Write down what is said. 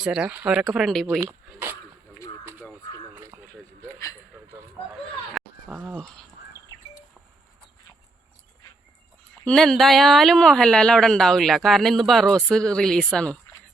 തരാം. അവരൊക്കെ ഫ്രണ്ടിൽ പോയി. ഇന്ന് എന്തായാലും മോഹൻലാൽ അവിടെ ഉണ്ടാവില്ല, കാരണം ഇന്ന് ബറോസ് റിലീസാണ്.